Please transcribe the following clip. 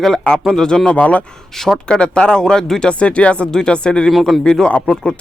গেলে আপনাদের জন্য ভালো হয়। শর্টকাটে তাড়াহুড়ায় দুইটা সেটই আছে, দুইটা সেটে remote video upload করতে।